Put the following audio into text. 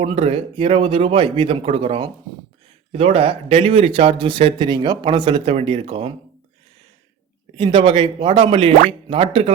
ஒன்று 20 ரூபாய் வீதம் கொடுக்குறோம். இதோட டெலிவரி சார்ஜும் சேர்த்து நீங்கள் பணம் செலுத்த வேண்டியிருக்கும். இந்த வகை வாடாமல்லி நாற்றுக்கள்.